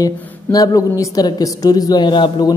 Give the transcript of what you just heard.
ना आप लोगों ने इस तरह के स्टोरीज वगैरह आप लोगों।